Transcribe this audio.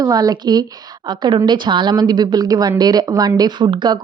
వాళ్ళకి అక్కడ ఉండే చాలామంది పీపుల్కి వన్ డే ఫుడ్గా.